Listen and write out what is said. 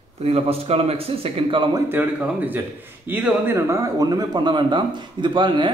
புரியுங்களா? First column X, second column Y, third column Z. இதை வந்து என்னென்னா ஒன்றுமே பண்ண வேண்டாம். இது பாருங்கள்.